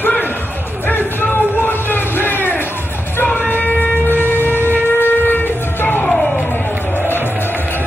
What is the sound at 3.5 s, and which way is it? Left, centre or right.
Shofar, left.